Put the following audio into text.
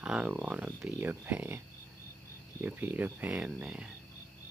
I don't want to be your Peter Pan man.